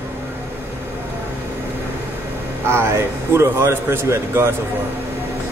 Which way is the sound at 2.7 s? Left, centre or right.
Right.